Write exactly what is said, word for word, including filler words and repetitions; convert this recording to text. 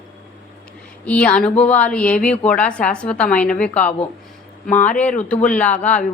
ఈ అనుభవాలు ఏవీ కూడా శాశ్వతమైనవి కావు. మారే ఋతువుల్లాగా అవి.